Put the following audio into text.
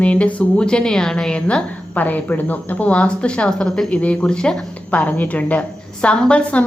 സൂചനയാണ് എന്ന് പറയപ്പെടുന്നു. അപ്പോൾ വാസ്തുശാസ്ത്രത്തിൽ ഇതേക്കുറിച്ച് പറഞ്ഞിട്ടുണ്ട്. സമ്പൽ.